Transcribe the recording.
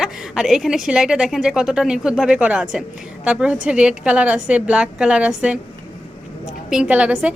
আর এইখানে সেলাইটা দেখেন যে কতটা নিখুঁতভাবে করা আছে। তারপর হচ্ছে রেড কালার আছে, ব্ল্যাক কালার আছে, পিঙ্ক কালার আছে।